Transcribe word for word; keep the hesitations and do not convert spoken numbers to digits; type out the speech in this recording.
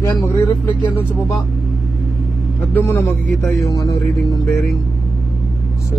Yan, magre-reflect yan doon sa baba. At doon mo na makikita yung ano, reading ng bearing. So,